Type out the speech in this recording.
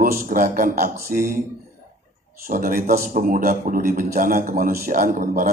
Gerakan Aksi Solidaritas Pemuda Peduli Bencana Kemanusiaan Kalimantan Barat.